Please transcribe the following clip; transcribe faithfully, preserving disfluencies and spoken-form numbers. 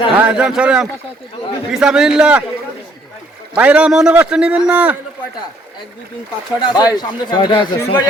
হ্যাঁ যান সরে বিসাবিল্লাহ। ভাইরা মনে কষ্ট নেবেন না। কয়টা? এক দুই তিন পাঁচ ছয়টা আছে সামনে। ছয়টা আছে।